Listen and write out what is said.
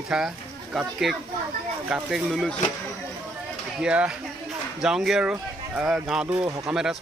মিঠা, cup cake লৈ লৈছোঁ। এতিয়া যাওঁগৈ আৰু গাঁৱতো সকাম এটা।